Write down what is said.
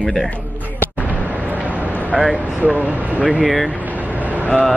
We're there. Alright, so we're here.